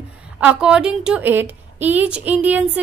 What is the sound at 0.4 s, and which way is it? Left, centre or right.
A woman's voice, centre.